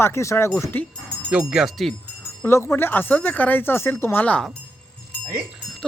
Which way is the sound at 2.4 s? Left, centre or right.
Left.